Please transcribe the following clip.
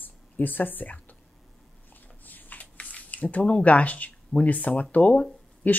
Isso é certo. Então não gaste munição à toa e